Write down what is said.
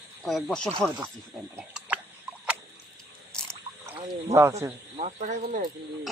কয়েক বছর পরে ধরছি। মাছটা খাই বলে।